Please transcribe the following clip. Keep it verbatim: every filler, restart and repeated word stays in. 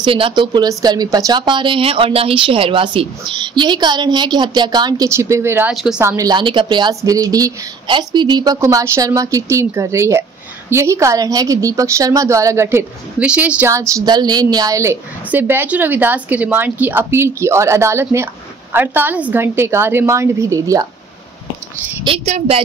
से न तो पुलिसकर्मी पचा पा रहे हैं और न ही शहरवासी। यही कारण है कि हत्याकांड के छिपे हुए राज को सामने लाने का प्रयास गिरिडीह एसपी दीपक कुमार शर्मा की टीम कर रही है। यही कारण है कि दीपक शर्मा द्वारा गठित विशेष जांच दल ने न्यायालय से बैजू रविदास के रिमांड की अपील की और अदालत ने अड़तालीस घंटे का रिमांड भी दे दिया। एक तरफ।